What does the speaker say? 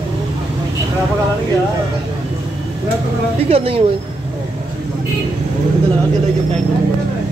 ٹھیک ہے، نہیں ہوئے۔ ادھر آگے لے کے پیک کرو۔